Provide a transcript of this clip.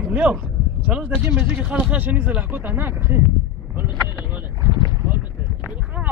ליאור, שלוש דגים בג'יג אחד אחרי השני זה להקות ענק, אחי. הכל בסדר, לא יודע. הכל בסדר.